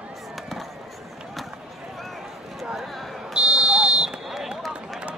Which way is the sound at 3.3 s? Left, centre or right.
Right.